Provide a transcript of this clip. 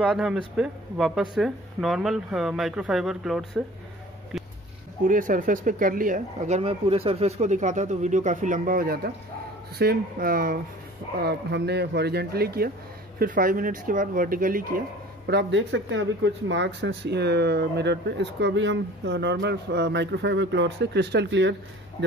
बाद हम इस पर वापस से normal microfibre cloth से पूरे सरफेस पे कर लिया है। अगर मैं पूरे सरफेस को दिखाता तो वीडियो काफ़ी लंबा हो जाता। सेम हमने हॉरिजॉन्टली किया, फिर 5 मिनट्स के बाद वर्टिकली किया। और आप देख सकते हैं अभी कुछ मार्क्स हैं मिरर पे। इसको अभी हम normal microfibre cloth से क्रिस्टल क्लियर।